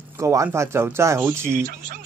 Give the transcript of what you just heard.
個玩法就真係好似。